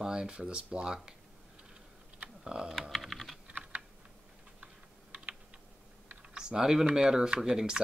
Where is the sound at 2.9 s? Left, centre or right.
Centre.